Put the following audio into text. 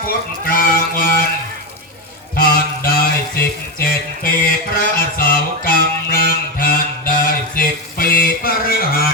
พุธกลางวัน ท่านได้ 17 ปีพระเสาร์กำลังท่านได้ 10 ปีพฤหัส